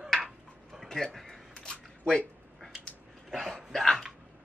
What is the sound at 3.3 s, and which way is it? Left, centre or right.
Dog, centre.